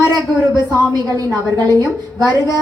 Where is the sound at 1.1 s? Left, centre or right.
Right.